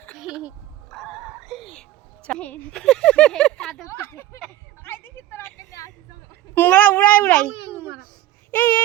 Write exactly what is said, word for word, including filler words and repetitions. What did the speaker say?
মোরা উড়াই উড়াই। এই।